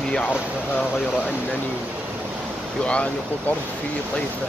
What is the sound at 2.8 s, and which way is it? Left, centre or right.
Speech, centre.